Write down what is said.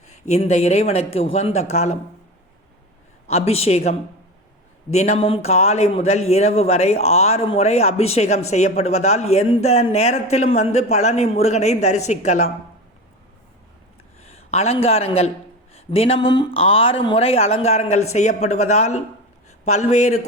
இந்த இறைவனுக்கு உகந்த காலம். அபிஷேகம் தினமும் காலை முதல் இரவு வரை 6 முறை அபிஷேகம் செய்யப்படுவதால் எந்த நேரத்திலும் வந்து பழனி முருகனை தரிசிக்கலாம். அலங்காரங்கள் தினமும் 6 முறை அலங்காரங்கள் செய்யப்படுவதால் பல்வேறு.